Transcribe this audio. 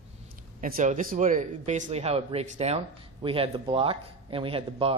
And so this is basically how it breaks down. We had the block and we had the bar.